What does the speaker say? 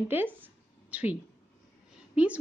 Is 3. Means